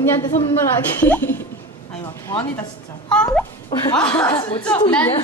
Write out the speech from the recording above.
언니한테 선물하기. 아니, 막 더 아니다 진짜. 아, 진짜. 난.